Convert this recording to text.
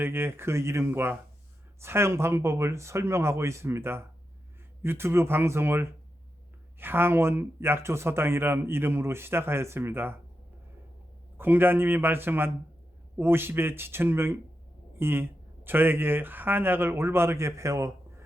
그 이름과 사용 방법을 설명하고 있습니다. 유튜브 방송을 향원 약초서당이라는 이름으로 시작하였습니다. 공자님이 말씀한 50의 지천명이 저에게 한약을 올바르게 배워